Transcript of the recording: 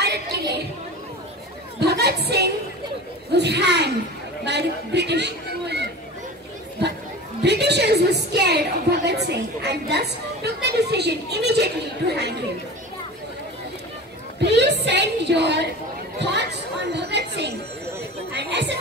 Bharat ke liye. Bhagat Singh was hanged by the British. Britishers were scared of Bhagat Singh and thus took the decision immediately to hang him. Please send your thoughts on Bhagat Singh and SMS.